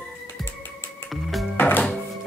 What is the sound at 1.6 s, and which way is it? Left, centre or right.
Music, left.